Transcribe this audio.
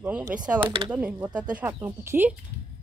Vamos ver se ela gruda mesmo. Vou até deixar a tampa aqui.